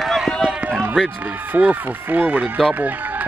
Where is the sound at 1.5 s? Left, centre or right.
Right.